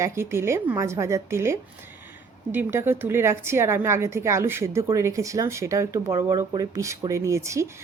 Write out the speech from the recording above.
একই তেলে, মাছ ভাজার তেলে ডিমটাকে তুলে রাখছি। আর আমি আগে থেকে আলু সেদ্ধ করে রেখেছিলাম, সেটাও একটু বড় বড় করে পিস করে নিয়েছি।